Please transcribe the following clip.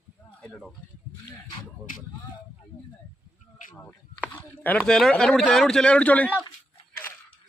ഇല്ലട്ടോ. ഇല പിടിച്ചോ, ഇല പിടിച്ചോളി, ഇല പിടിച്ചോളി.